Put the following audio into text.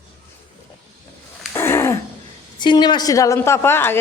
চিংড়ি মাছটি ডালেন তো আপা আগে।